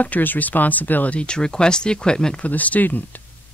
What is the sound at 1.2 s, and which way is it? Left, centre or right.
Speech, centre.